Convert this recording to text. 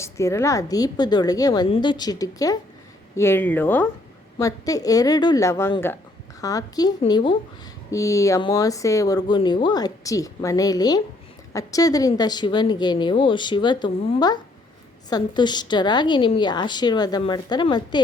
ಹಚ್ತೀರಲ್ಲ, ಆ ದೀಪದೊಳಗೆ ಒಂದು ಚಿಟಿಕೆ ಎಳ್ಳು ಮತ್ತು 2 ಲವಂಗ ಹಾಕಿ ನೀವು ಈ ಅಮಾವಾಸ್ಯೆವರೆಗೂ ನೀವು ಹಚ್ಚಿ ಮನೇಲಿ. ಹಚ್ಚೋದ್ರಿಂದ ಶಿವನಿಗೆ ನೀವು ಶಿವ ತುಂಬ ಸಂತುಷ್ಟರಾಗಿ ನಿಮಗೆ ಆಶೀರ್ವಾದ ಮಾಡ್ತಾರೆ. ಮತ್ತು.